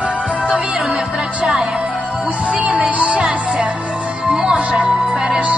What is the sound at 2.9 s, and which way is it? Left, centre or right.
Music, right.